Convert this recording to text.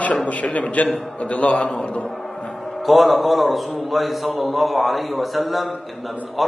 المبشرين بالجنة رضي الله عنه وأرضاه. قال: قال رسول الله صلى الله عليه وسلم: إن من